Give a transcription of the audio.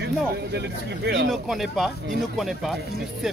Non, il ne connaît pas, il ne connaît pas, il ne sait.